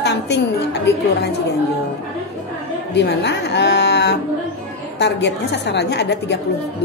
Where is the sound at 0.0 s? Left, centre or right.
Left.